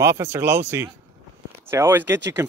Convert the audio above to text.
Officer Losee. See, I always get you confused.